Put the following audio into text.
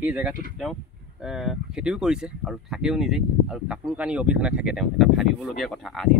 এই জেগাটোত তেওঁ খেতিও কৰিছে আৰু থাকেও নিজেই, আৰু কাপোৰ কানি অবিহনে থাকে তেওঁ। এটা ভাবিবলগীয়া কথা আজি।